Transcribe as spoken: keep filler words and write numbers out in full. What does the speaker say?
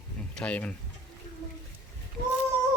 ไข่มัน